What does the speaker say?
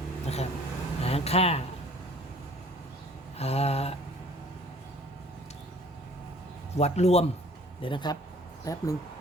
นะครับ หาค่า วัตต์รวม เดี๋ยวนะครับ แป๊บหนึ่ง